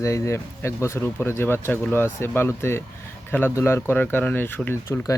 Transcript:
যায় যে 1 বছর উপরে যে বাচ্চাগুলো আছে বালুতে খেলাধুলার করার কারণে শরীর চুলকানি।